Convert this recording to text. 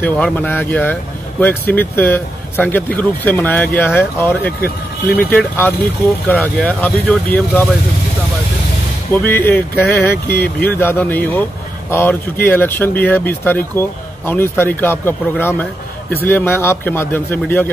त्यौहार मनाया गया है वो एक सीमित सांकेतिक रूप से मनाया गया है और एक लिमिटेड आदमी को करा गया है। अभी जो डीएम साहब, एसएसपी साहब आए थे, वो भी कहे हैं कि भीड़ ज़्यादा नहीं हो और चूंकि इलेक्शन भी है 20 तारीख को, 19 तारीख का आपका प्रोग्राम है, इसलिए मैं आपके माध्यम से, मीडिया के।